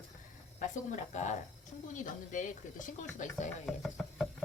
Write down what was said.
맛소금을 아까 충분히 넣었는데 그래도 싱거울 수가 있어요. 예.